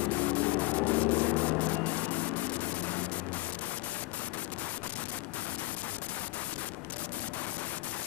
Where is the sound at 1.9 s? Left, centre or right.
Left.